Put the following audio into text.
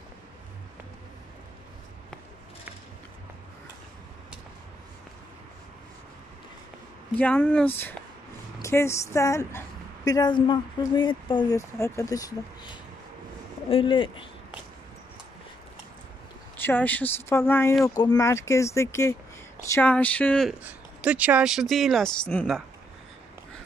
Yalnız Kestel biraz mahrumiyet bölgesi arkadaşlar. Öyle çarşısı falan yok. O merkezdeki çarşı da çarşı değil aslında.